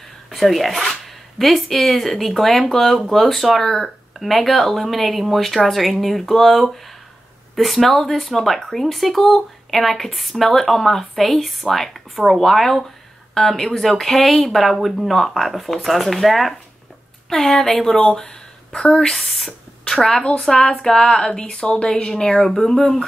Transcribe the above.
So yes, this is the Glam Glow Glow Starter Mega Illuminating Moisturizer in Nude Glow. The smell of this smelled like creamsicle, and I could smell it on my face like for a while. It was okay, but I would not buy the full size of that. I have a little purse travel size guy of the Sol de Janeiro Boom Boom.